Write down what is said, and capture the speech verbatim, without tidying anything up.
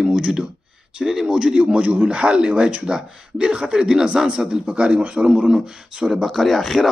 موجود، چې نه موجود یو مجهول الحال روایت شو. ده ډېر خطر دینه ځان ساتل پکار. محترم ورونو، سوره بقره اخره.